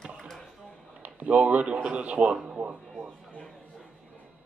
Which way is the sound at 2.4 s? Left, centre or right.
Centre.